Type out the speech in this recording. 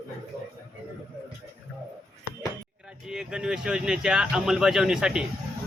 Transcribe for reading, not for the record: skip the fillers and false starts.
राज्य गणवेश योजनेच्या अंमलबजावणीसाठी.